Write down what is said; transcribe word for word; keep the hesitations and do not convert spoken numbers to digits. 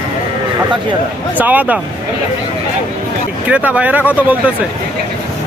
সাতাশি হাজার। চাওয়া দাম। ক্রেতা ভাইয়েরা কত বলতেছে?